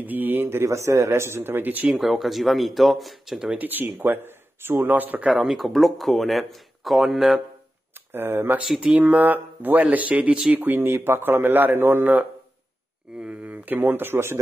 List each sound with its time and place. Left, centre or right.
0.0 s a man's voice: right
0.7 s speech: right
2.0 s speech: centre
3.5 s speech: right
5.4 s speech: centre
8.1 s a man's voice: right
10.5 s a man's voice: right
13.2 s speech: right